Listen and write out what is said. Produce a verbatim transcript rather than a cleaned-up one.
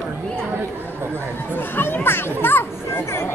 黑白的。